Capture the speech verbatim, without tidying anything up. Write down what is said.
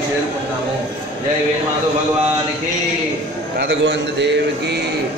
చేరుకుందాము. జై వేణుమాధవ భగవానికి, రాధగోవింద దేవుకి.